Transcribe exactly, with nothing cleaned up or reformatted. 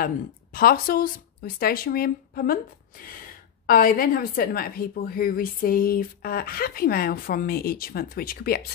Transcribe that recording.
Um, parcels with stationery in per month. I then have a certain amount of people who receive uh, Happy Mail from me each month, which could be up to